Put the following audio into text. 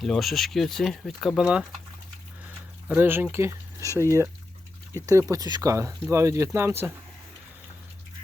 Льошечки оці від кабана. Риженькі ще є. І три пацючка. Два від в'єтнамця.